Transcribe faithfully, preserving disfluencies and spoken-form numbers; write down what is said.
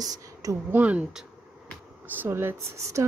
To want. So let's start.